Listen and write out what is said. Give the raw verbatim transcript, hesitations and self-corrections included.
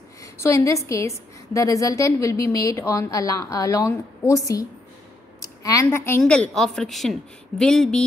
So in this case, the resultant will be made on along O C and the angle of friction will be